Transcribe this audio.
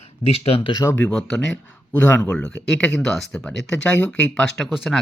দৃষ্টান্ত সহ বিবর্তনের উদাহরণগুলোকে, এটা কিন্তু আসতে পারে। তা যাই হোক, এই পাঁচটা কোশ্চেন।